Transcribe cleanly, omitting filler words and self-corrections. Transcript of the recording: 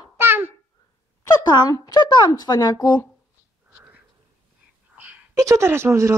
Tam. Co tam? Co tam, cwaniaku? I co teraz mam zrobić?